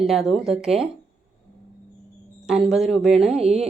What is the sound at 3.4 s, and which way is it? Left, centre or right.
Speech, right.